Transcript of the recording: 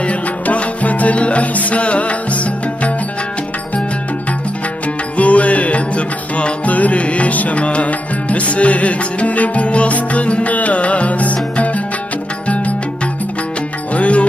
رهفة الإحساس، ضويت بخاطري شمعة نسيت إني بوسط الناس.